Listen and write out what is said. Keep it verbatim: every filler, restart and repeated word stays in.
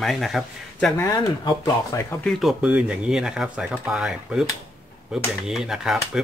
ไหมนะครับ จากนั้นเอาปลอกใส่เข้าที่ตัวปืนอย่างนี้นะครับ ใส่เข้าไปปึ๊บ ปึ๊บอย่างนี้นะครับปึ๊บ